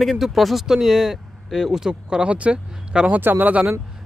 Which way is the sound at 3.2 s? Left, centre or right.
Right.